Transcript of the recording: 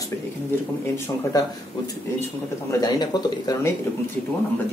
এখানে যেরকম এন সংখ্যাটা তো আমরা জানি না কত, এই কারণে এরকম 3 2 1 আমরা।